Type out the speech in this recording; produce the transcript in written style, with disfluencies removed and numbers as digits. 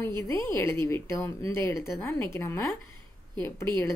இது எழுதிவிட்டோம். இந்த எழுத்தை தான் இன்னைக்கு நம்ம எப்படி எழு.